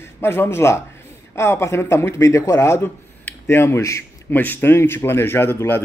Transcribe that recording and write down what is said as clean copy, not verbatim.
Mas vamos lá. O apartamento está muito bem decorado. Temos uma estante planejada do lado